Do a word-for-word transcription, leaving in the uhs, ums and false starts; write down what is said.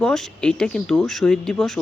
দিবস এইটা কিন্তু শহীদ দিবস।